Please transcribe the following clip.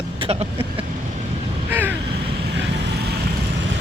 Ka.